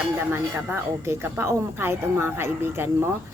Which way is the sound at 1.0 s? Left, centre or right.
Right.